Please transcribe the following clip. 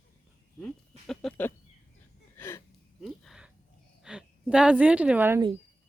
Da jini tini marani.